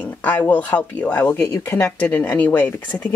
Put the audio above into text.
I will help you. I will get you connected in any way, because I think